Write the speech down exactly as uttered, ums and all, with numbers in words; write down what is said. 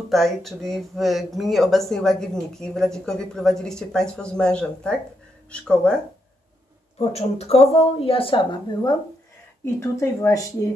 Tutaj, czyli w gminie obecnej Łagiewniki, w Radzikowie prowadziliście Państwo z mężem, tak? Szkołę? Początkowo ja sama byłam i tutaj właśnie.